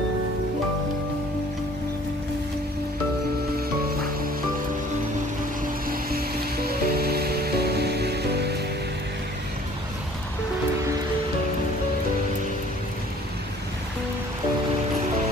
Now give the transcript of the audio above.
(no speech)